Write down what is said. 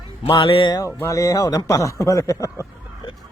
มาแล้ว มาแล้ว น้ำปลาร้ามาแล้ว